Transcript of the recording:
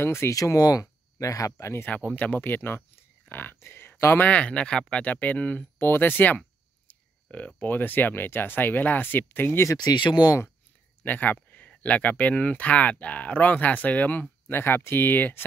ถึง 4 ชั่วโมงนะครับ อันนี้ถ้าผมจำบ่ผิดเนาะ ต่อมานะครับก็จะเป็นโพแทสเซียม โพแทสเซียมเนี่ยจะใช้เวลา 10 ถึง 24 ชั่วโมงนะครับ แล้วก็เป็นธาตุรองธาตุเสริมนะครับ ที่ใช้